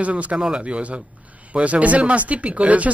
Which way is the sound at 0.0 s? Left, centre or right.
Right.